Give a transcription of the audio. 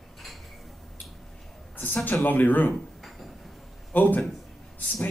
It's such a lovely room. Open, spacious.